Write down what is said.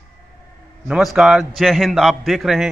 नमस्कार, जय हिंद। आप देख रहे हैं।